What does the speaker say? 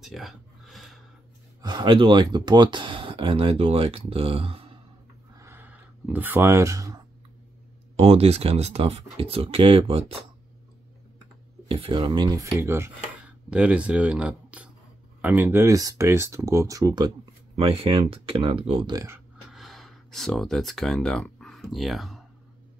Yeah, I do like the pot, and I do like the fire, all this kind of stuff. It's okay, but if you're a minifigure, there is really not, I mean, there is space to go through, but my hand cannot go there. So that's kinda, yeah.